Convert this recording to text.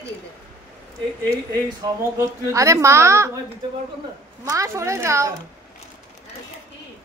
এই সমগোত্রীয় আরে মা! তোমায় দিতে পারবো না। মা সরে যাও।